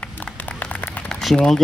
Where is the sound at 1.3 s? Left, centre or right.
Centre.